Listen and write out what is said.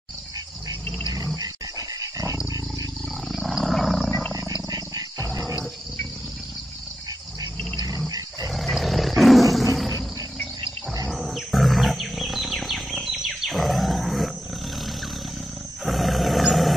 (no speech)